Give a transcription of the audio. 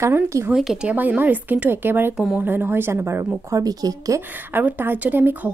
কাৰণ কি হয়, কেতিয়াবা আমাৰ স্কিনটো একেবাৰে কোমল হয়, নহয় জানো বাৰু, মুখৰ বিশেষকৈ, আৰু তাত যদি আমি